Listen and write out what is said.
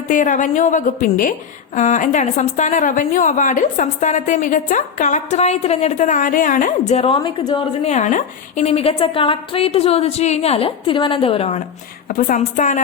Revenue വകുപ്പിന്റെ എന്താണ് സംസ്ഥാന റവന്യൂ അവാർഡിൽ സംസ്ഥാനത്തെ മികച്ച കളക്ടറായി തിരഞ്ഞെടുത്തത് ആരെയാണ്? ജെറോമിക് ജോർജിനെയാണ്. ഇനി മികച്ച കളക്ടറേറ്റ് ചോദിച്ചു കഴിഞ്ഞാൽ തിരുവനന്തപുരമാണ്. അപ്പോൾ സംസ്ഥാന